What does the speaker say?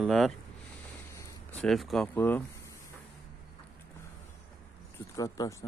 Seyf qapı. Cüt qat daşdan.